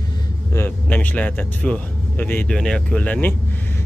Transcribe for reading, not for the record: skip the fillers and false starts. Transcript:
Nem is lehetett fülvédő nélkül lenni.